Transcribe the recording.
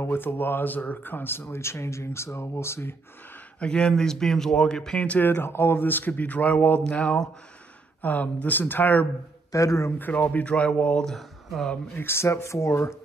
With the laws are constantly changing, so we'll see. Again, these beams will all get painted. All of this could be drywalled now. This entire bedroom could all be drywalled, except for